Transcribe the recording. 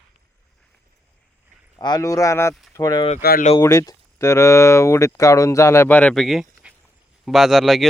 आलू रानात थोड्या वेळ काढलं उडीत, तर उडीत काढून झालाय बऱ्यापैकी. बाजारला गेलो.